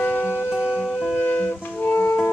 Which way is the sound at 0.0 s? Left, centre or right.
Left.